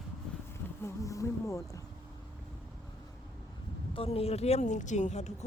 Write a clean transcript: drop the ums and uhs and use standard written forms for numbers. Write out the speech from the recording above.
ตรงโน้นยังไม่หมด ต้นนี้เรี่ยมจริง ๆ ค่ะทุกคน